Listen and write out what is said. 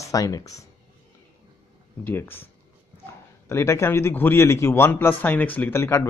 Sine x dx. তাহলে এটাকে আমি যদি ঘুরিয়ে লিখি, one plus sine x লিখি, তাহলে কাটবে।